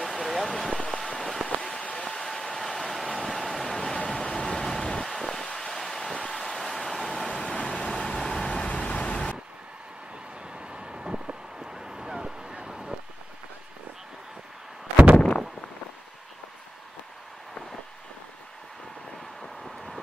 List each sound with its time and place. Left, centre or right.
0.0 s a sound: centre
2.0 s vehicle: centre
5.0 s a sound: centre
5.6 s vehicle: centre
7.7 s vehicle: left
8.6 s vehicle: left
10.6 s vehicle: right
19.6 s vehicle: centre